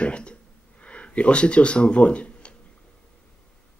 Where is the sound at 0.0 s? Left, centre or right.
Left.